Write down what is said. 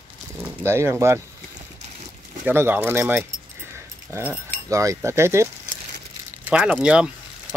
Để sang bên cho nó gọn anh em ơi. Đó. Rồi ta kế tiếp phá lồng nhôm.